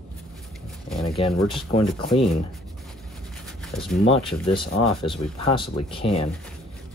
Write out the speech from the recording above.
And again, we're just going to clean as much of this off as we possibly can.